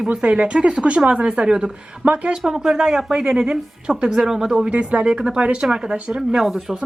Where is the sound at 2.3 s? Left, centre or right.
Centre.